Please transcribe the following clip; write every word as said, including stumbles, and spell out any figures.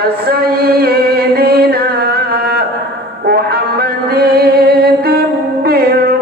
Sayyidina Muhammadin.